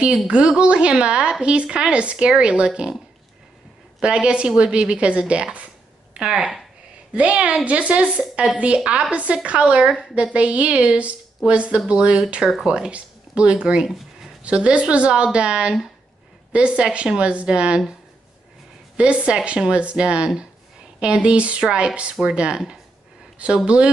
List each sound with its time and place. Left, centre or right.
0.5 s a woman's voice: right
4.0 s a woman's voice: centre
18.9 s a woman's voice: right